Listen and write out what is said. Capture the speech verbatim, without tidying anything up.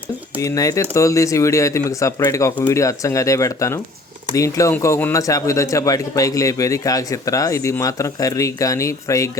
దీన్ని అయితే తోలు తీసి వీడియో అయితే మీకు సపరేట్గా ఒక వీడియో అచ్చంగా అదే పెడతాను. దీంట్లో ఇంకొక ఉన్న చేప ఇది వచ్చేపాటికి పైకి లేపేది కాకి చిత్ర. ఇది మాత్రం కర్రీ కానీ ఫ్రై.